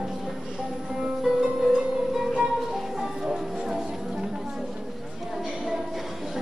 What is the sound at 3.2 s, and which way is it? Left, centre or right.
Music, centre.